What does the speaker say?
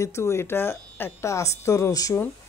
যেহেতু এটা একটা আস্ত রসুন।